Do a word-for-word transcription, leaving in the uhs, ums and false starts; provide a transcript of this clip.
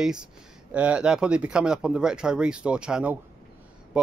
Uh, they'll probably be coming up on the Retro Restore channel.